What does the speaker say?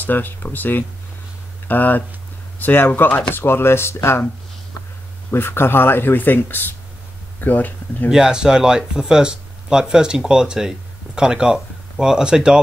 You've probably seen. So yeah, we've got like the squad list. We've kind of highlighted who he thinks good and who. Yeah, so like for the first team quality, we've kind of got, well, I'd say.